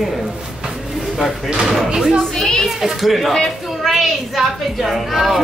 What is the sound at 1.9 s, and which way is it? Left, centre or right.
Speech, centre.